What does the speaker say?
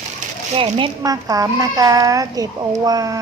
แกะเม็ดมะขามนะคะ เก็บเอาไว้